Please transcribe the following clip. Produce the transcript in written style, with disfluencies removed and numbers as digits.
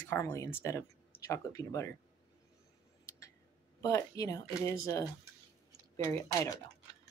Caramely instead of chocolate peanut butter. But, you know, it is a very, I don't know.